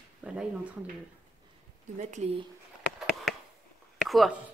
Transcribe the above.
Voilà, il est en train de mettre les... Quoi?